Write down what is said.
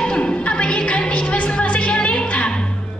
Aber ihr könnt nicht wissen, was ich erlebt habe.